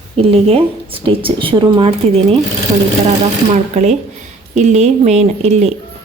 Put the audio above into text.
ಇಲ್ಲಿಗೆ ಸ್ಟಿಚ್ ಶುರು ಮಾಡ್ತಿದ್ದೀನಿ ನೋಡಿ. ಈ ಥರ ರಫ್ ಮಾಡ್ಕೊಳ್ಳಿ. ಇಲ್ಲಿ ಮೇನ್ ಇಲ್ಲಿ.